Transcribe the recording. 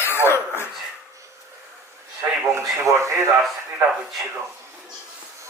রয়েছে। সেই বংশীবটে রাসলীলা হচ্ছিল।